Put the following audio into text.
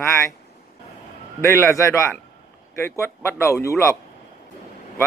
2. Đây là giai đoạn cây quất bắt đầu nhú lộc. Và